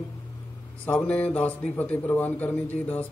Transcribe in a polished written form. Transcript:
سب نے داس دی فتح پروان کرنی جی۔ داس۔